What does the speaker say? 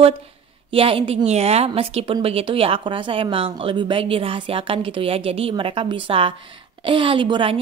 Ya intinya meskipun begitu ya aku rasa emang lebih baik dirahasiakan gitu ya. Jadi mereka bisa liburannya.